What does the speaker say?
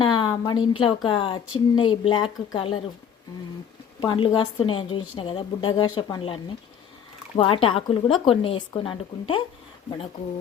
మన ఇంట్లో ఒక చిన్న బ్లాక్ కలర్ పండ్లు కాస్తున్నాయని చూపించిన కదా, బుడ్డగాష పండ్లన్నీ, వాటి ఆకులు కూడా కొన్ని వేసుకొని వండుకుంటే మనకు.